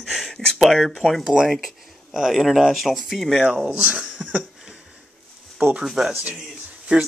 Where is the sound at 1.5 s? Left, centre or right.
Centre.